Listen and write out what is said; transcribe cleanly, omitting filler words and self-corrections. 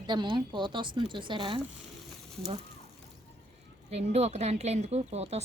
పూత వస్తుంది చూసారా? ఇంగో రెండు ఒక దాంట్లో ఎందుకు పూత.